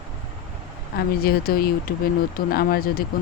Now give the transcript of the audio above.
আমি যেহেতু ইউটিউবে নতুন, আমার যদি কোনো